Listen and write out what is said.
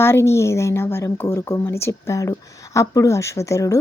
వారిని ఏదైనా వరం కోరుకోమని చెప్పాడు. అప్పుడు అశ్వతరుడు.